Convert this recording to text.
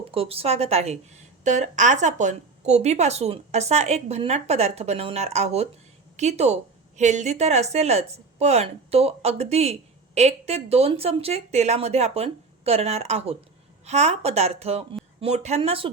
खूप स्वागत आहे. तर आज आपण कोबीपासून असा एक भन्नाट पदार्थ बनवणार आहोत की तो हेल्दी तर असेलच, पण तो अगदी 1 ते 2 चमचे तेलामध्ये आपण करणार आहोत. हा पदार्थ मोठ्यांना सुद्धा.